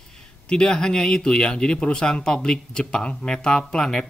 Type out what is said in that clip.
Tidak hanya itu ya, jadi perusahaan publik Jepang, Metaplanet,